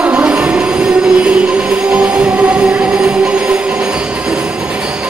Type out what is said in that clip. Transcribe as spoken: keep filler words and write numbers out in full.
കണ്ടുപിടിക്ക്.